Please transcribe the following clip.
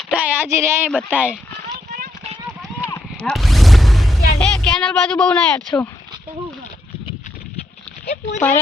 તાય આજે રે અહીં બતાય. એ કેનલ બાજુ બહુ ના યાર છો.